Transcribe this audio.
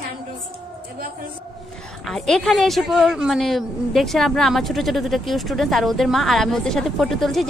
আর এখানে এসে পর মানে দেখছেন আপনারা আমার ছোট ছোট দুটো কিউট স্টুডেন্টস আর ওদের মা, আর আমি ওদের সাথে ফটো তুলছি।